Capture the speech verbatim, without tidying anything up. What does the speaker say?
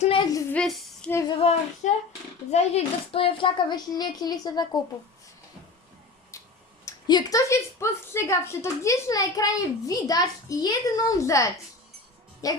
Tunel wysyła się, zajrzeć do spożywczaka, wyślij ci listę zakupów. Jak ktoś jest spostrzegawczy, to gdzieś na ekranie widać jedną rzecz. Jak